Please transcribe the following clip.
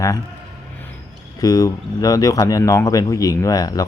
นะ คือแล้วด้วยความที่น้องเขาเป็นผู้หญิงด้วยเรา